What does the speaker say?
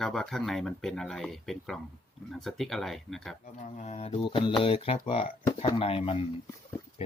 ครับว่าข้างในมันเป็นอะไรเป็นกล่องหนังสติ๊กอะไรนะครับ เรามาดูกันเลยครับว่าข้างในมัน เป็น